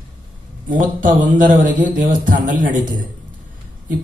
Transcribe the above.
31ರವರೆಗೆ ದೇವಸ್ಥಾನದಲ್ಲಿ ನಡೀತಿದೆ.